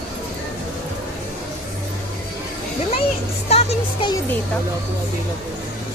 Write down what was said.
May stockings kayo dito? Wala po available.